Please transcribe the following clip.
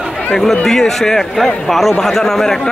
এগুলো দিয়ে সে একটা 12 ভাজা নামের একটা।